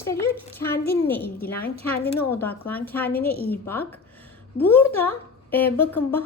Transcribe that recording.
Diyor ki kendinle ilgilen, kendine odaklan, kendine iyi bak. Burada bakın.